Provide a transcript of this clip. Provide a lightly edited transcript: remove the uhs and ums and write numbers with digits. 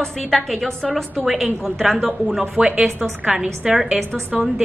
Cosita que yo solo estuve encontrando uno fue estos canister. Estos son de